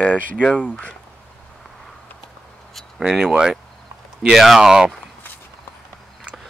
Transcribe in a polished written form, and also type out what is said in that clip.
There she goes. Anyway, yeah.